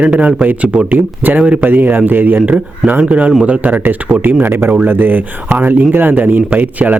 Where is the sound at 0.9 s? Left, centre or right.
Right.